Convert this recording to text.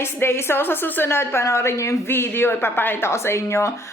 Day. So, sa susunod, panoorin niyo yung video. Ipapakita ko sa inyo.